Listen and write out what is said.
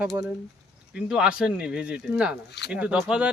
বলেন। কিন্তু আসেননি ভিজিটে? না না। কিন্তু দফাদার।